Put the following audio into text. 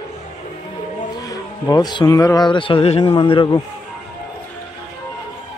ବହୁତ ସୁନ୍ଦର ଭାବରେ ସଜେଇଛନ୍ତି ମନ୍ଦିରକୁ।